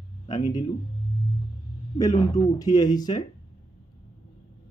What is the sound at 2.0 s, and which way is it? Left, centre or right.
Speech, centre.